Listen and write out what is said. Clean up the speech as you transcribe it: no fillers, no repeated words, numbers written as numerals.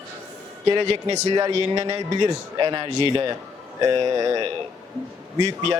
Gelecek nesiller yenilenebilir enerjiyle büyük bir yer.